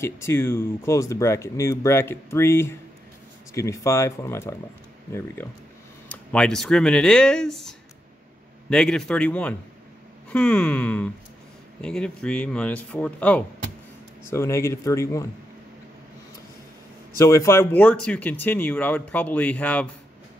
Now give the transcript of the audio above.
2, close the bracket, new bracket 3, excuse me, 5. What am I talking about? There we go. My discriminant is negative 31. Negative 3 minus 4. Oh, so negative 31. So if I were to continue, I would probably have